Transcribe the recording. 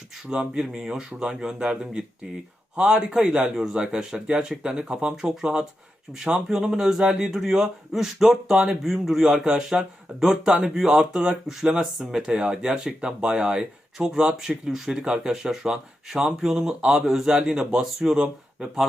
Şuradan 1 milyon şuradan gönderdim gitti. Harika ilerliyoruz arkadaşlar. Gerçekten de kafam çok rahat. Şimdi şampiyonumun özelliği duruyor. 3-4 tane büyüm duruyor arkadaşlar. 4 tane büyü arttırarak üçlemezsin Mete ya. Gerçekten bayağı iyi. Çok rahat bir şekilde üçledik arkadaşlar şu an. Şampiyonumun abi özelliğine basıyorum ve para